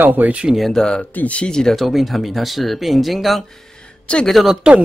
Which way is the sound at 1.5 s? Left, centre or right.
Centre.